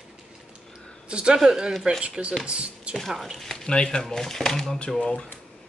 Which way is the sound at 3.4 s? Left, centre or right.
Centre.